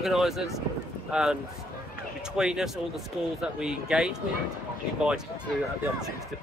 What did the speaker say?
Organisers, and between us, all the schools that we engage with, invited to have the opportunity to.